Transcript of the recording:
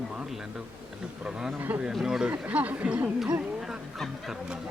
മാറില്ല. എന്റെ പ്രധാനമന്ത്രി എന്നോട് തോടാ കം കർണ.